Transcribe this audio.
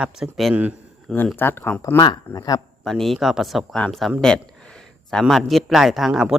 ครับซึ่งเป็นเงินซัดของพม่านะครับ วันนี้ก็ประสบความสำเร็จ สามารถยึดได้ทั้งอาวุธ